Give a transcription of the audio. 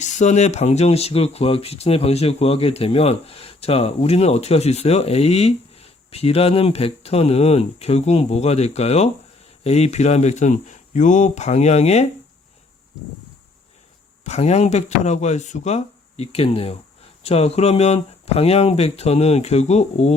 직선의 방정식을 구하게 되면, 자, 우리는 어떻게 할 수 있어요? A, B라는 벡터는 결국 뭐가 될까요? A, B라는 벡터는 요 방향의 방향 벡터라고 할 수가 있겠네요. 자, 그러면 방향 벡터는 결국 O,